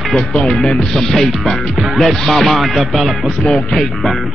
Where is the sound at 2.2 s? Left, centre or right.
Centre.